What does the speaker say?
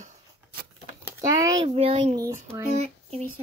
Daddy really needs one. Give me some.